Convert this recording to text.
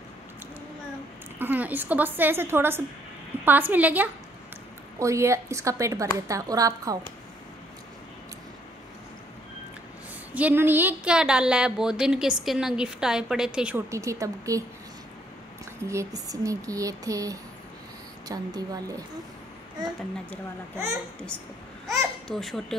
हाँ, इसको बस ऐसे थोड़ा सा पास में ले गया और ये इसका पेट भर जाता है। और आप खाओ। ये इन्होंने ये क्या डाला है, बहुत दिन के इसके ना गिफ्ट आए पड़े थे, छोटी थी तब के। ये किसी ने किए थे चांदी वाले, पता नजर वाला क्या बोलते इसको। तो छोटे।